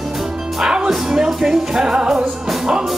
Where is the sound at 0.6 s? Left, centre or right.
Centre.